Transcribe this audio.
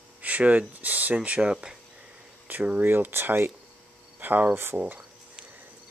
Should cinch up to a real tight, powerful.